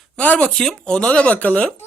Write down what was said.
Ver bakayım. Ona da bakalım.